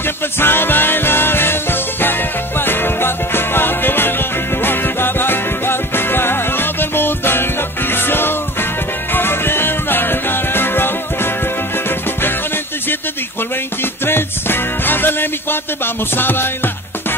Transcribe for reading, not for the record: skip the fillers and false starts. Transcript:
Y empezó a bailar el todo el mundo en la prisión corrieron a bailar el rock. El 47 dijo el 23, ándale mi cuate, vamos a bailar.